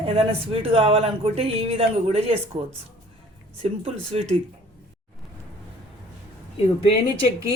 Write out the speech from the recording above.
ఏదైనా స్వీట్ కావాలనుకుంటే ఈ విధంగా కూడా చేసుకోవచ్చు. సింపుల్ స్వీట్ ఇది. ఇది పేని చెక్కి.